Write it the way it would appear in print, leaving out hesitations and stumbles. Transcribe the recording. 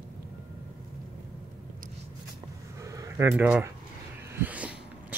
And